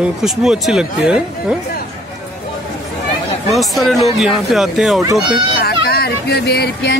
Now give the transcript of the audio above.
खुशबू अच्छी लगती है, हा? बहुत सारे लोग यहाँ पे आते हैं ऑटो पे।